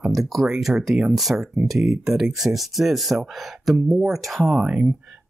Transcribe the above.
And the greater the uncertainty that exists is. So the more time